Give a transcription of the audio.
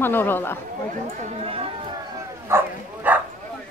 Manarola.